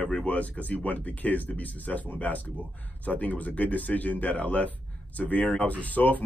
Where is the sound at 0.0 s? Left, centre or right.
Left.